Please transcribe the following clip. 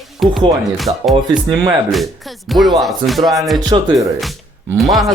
Кухонні та офісні меблі. Бульвар Центральний, 4.